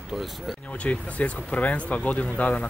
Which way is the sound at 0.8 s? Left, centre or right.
Left.